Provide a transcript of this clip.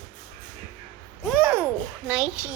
Nice.